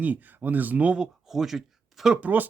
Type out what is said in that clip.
Ні, вони знову хочуть просто.